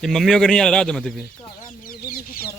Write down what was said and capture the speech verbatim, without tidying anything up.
એ mummy વગર નહીં હાલે રાત મત.